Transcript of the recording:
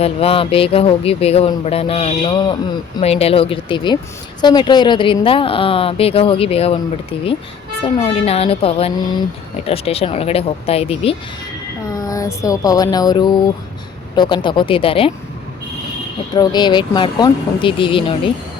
ಅಲ್ವಾ, ಬೇಗ ಹೋಗಿ ಬೇಗ ಬಂದ್ಬಿಡೋಣ ಅನ್ನೋ ಮೈಂಡಲ್ಲಿ ಹೋಗಿರ್ತೀವಿ. ಸೊ ಮೆಟ್ರೋ ಇರೋದ್ರಿಂದ ಬೇಗ ಹೋಗಿ ಬೇಗ ಬಂದ್ಬಿಡ್ತೀವಿ. ಸೊ ನೋಡಿ, ನಾನು ಪವನ್ ಮೆಟ್ರೋ ಸ್ಟೇಷನ್ ಒಳಗಡೆ ಹೋಗ್ತಾ ಇದ್ದೀವಿ. ಸೊ ಪವನ್ ಅವರು ಟೋಕನ್ ತಗೋತಿದ್ದಾರೆ. ಮೆಟ್ರೋಗೆ ವೇಟ್ ಮಾಡ್ಕೊಂಡು ಕುಂತಿದ್ದೀವಿ ನೋಡಿ.